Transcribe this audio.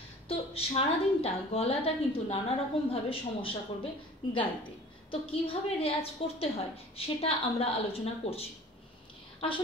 তো সারাদিনটা গলাটা কিন্তু নানা রকমভাবে সমস্যা করবে গাইতে। তো কিভাবে রেয়াজ করতে হয় সেটা আমরা আলোচনা করছি। আসলে।